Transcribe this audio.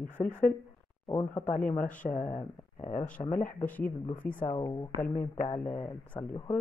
الفلفل ونحط عليهم رشه ملح باش يذبلوا فيسع وكالماء نتاع البصل يخرج.